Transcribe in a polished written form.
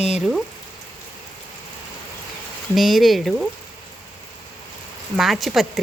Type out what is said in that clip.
నేరేడు, మాచిపత్రి.